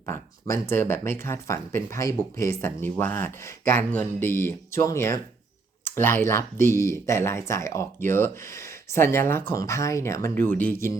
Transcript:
ปัก มันเจอแบบไม่คาดฝันเป็นไพ่บุพเพสันนิวาสการเงินดี ช่วงเนี้ย รายรับดีแต่รายจ่ายออกเยอะ สัญลักษณ์ของไพ่เนี่ยมันอยู่ดีกิน